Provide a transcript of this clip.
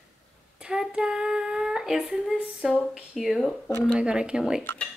Ta-da! Isn't this so cute? Oh my god, I can't wait.